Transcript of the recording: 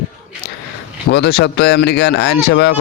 গত সপ্তাহে আমেরিকান আইনসভা।